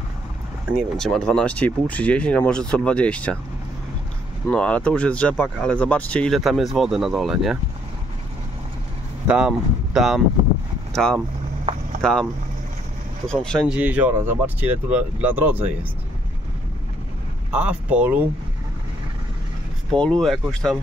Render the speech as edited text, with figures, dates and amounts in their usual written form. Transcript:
Nie wiem, czy ma 12,5 czy 10, a może 120. No, ale to już jest rzepak, ale zobaczcie, ile tam jest wody na dole, nie? Tam, tam, tam, tam. To są wszędzie jeziora. Zobaczcie, ile tu na drodze jest. A w polu jakoś tam.